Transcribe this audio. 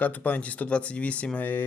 Карту пам'яті 128.